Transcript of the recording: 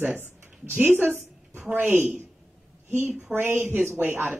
Jesus prayed. He prayed his way out of